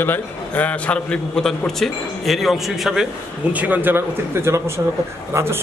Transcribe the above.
জেলায় স্মারকলিপি প্রদান করছি। এরই অংশ হিসাবে মুন্সিগঞ্জ জেলার অতিরিক্ত জেলা প্রশাসক রাজস্ব।